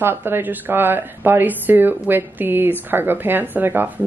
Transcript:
Top that I just got, bodysuit with these cargo pants that I got from